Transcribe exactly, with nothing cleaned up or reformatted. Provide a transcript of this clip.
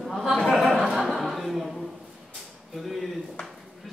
선생님하고 저들이.